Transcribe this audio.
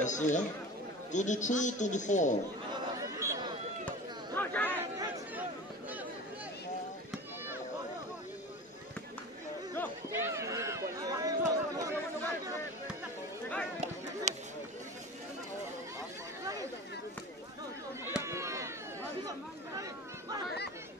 23-24.